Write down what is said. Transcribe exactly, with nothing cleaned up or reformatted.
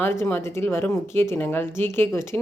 March மாதத்தில் வரும் முக்கிய தினங்கள். G K question.